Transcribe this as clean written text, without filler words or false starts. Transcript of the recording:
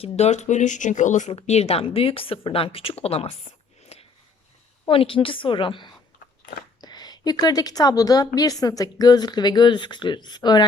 4 bölü 3, çünkü olasılık 1'den büyük, 0'dan küçük olamaz. 12. soru. Yukarıdaki tabloda bir sınıftaki gözlüklü ve gözlüksüz öğrenci